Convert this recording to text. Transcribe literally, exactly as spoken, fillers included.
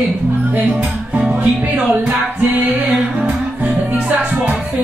Keep it all locked in. At least that's what I think.